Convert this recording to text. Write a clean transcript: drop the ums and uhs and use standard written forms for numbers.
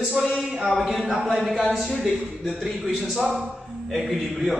Usually, we can apply mechanics here, the three equations of equilibrium.